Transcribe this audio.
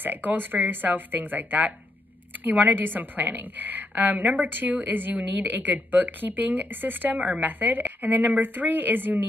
Set goals for yourself, things like that. You want to do some planning. Number two is you need a good bookkeeping system or method. And then number three is you need